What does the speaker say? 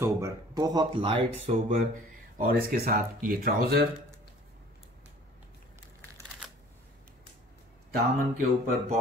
Sober, बहुत light sober. और इसके साथ ये ट्राउजर, दामन के ऊपर।